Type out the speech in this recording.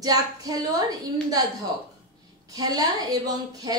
জাত খেলোয়াড় ইমদাদ হক। খেলা এবং খেলা।